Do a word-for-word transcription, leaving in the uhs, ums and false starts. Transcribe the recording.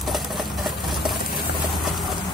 (no speech)